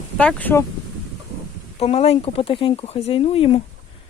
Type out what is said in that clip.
Так що помаленьку, потихеньку хазяйнуємо.